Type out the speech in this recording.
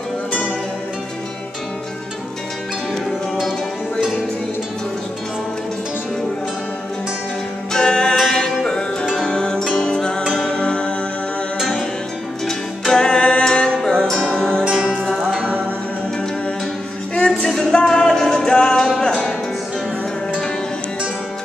Light. You're only waiting for this moment to arrive. Blackbird fly, blackbird fly into the light of the dark black night.